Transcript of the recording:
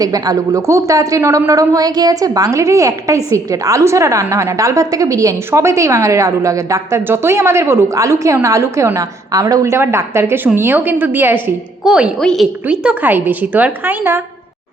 দেখবেন আলুগুলো খুব তাড়াতাড়ি নরম নরম হয়ে গিয়েছে। বাঙালির এই একটাই সিক্রেট, আলু ছাড়া রান্না হয় না। ডাল ভাত থেকে বিরিয়ানি সবেতেই বাঙালির আলু লাগে। ডাক্তার যতই আমাদের বলুক আলু খেও না, আলু খেও না, আমরা উল্টে আবার ডাক্তারকে শুনিয়েও কিন্তু দিয়ে আসি, কই ওই একটুই তো খাই, বেশি তো আর খাই না।